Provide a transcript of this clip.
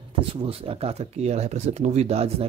A carta aqui, ela representa novidades, né?